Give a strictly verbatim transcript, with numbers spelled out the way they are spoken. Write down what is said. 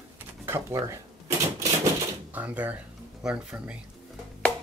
coupler on there. Learn from me.